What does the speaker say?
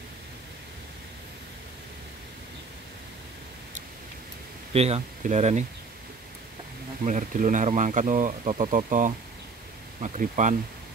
Piye Kang dilereni? Mulai dilunah arep mangkat to toto-toto magripan.